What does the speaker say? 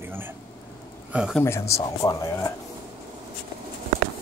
เดี๋ยวนะ เออขึ้นไปชั้นสองก่อนเลยนะ